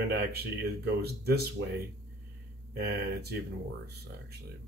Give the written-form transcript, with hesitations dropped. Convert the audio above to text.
Actually, it goes this way, and it's even worse, actually.